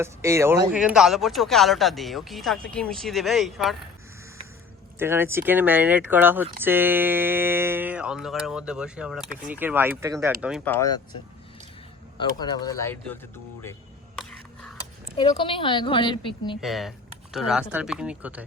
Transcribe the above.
এই ওর মুখে কিন্তু আলো পড়ছে, ওকে আলোটা দে, ও কি থাকতে কি মিশিয়ে দেবে। এই সর। এখানে চিকেন ম্যারিনেট করা হচ্ছে। অন্ধকারের মধ্যে বসে আমরা পিকনিকের ভাইবটা কিন্তু একদমই পাওয়া যাচ্ছে। আর ওখানে আমাদের লাইট জ্বলছে দূরে। এরকমই হয় ঘরের পিকনিক। হ্যাঁ, তো রাস্তার পিকনিক কোথায়?